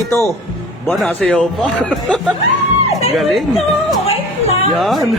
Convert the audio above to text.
Ito. Ba, nasayaw pa. Galing. Yan.